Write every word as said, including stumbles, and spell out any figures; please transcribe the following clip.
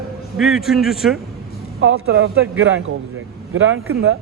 Bir üçüncüsü alt tarafta Grank olacak. Grank'ın da.